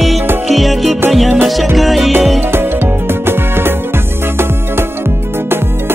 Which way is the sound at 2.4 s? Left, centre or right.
Right.